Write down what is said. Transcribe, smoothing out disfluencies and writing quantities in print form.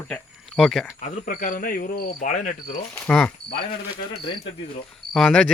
Okay. ಅದ್ರ ಪ್ರಕಾರನೇ ಇವರು ಬಾಳೆ ನೆಟ್ಟಿದ್ರು. ಬಾಳೆ ನೆಡಬೇಕಾದ್ರೆ ಡ್ರೈನ್ ತೆಗ್ದಿದ್ರು. ಅಂದರೆ.